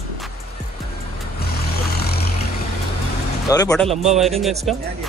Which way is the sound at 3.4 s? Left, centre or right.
Centre.